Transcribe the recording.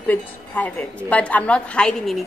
It private, but I'm not hiding anything.